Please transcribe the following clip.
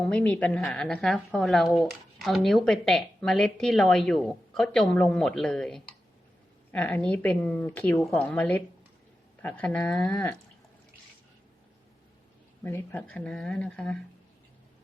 ไม่มีปัญหานะคะ พอเราเอานิ้วไปแตะเมล็ดที่ลอยอยู่เขาจมลงหมดเลย อันนี้เป็นคิวของเมล็ด ผักคะน้า เมล็ดผักคะน้านะคะ